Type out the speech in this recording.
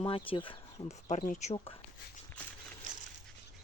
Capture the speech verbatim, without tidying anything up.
Томатів в парничок.